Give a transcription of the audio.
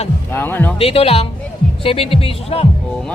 Kaya nga, no? Dito lang, 70 pesos lang. Oo nga.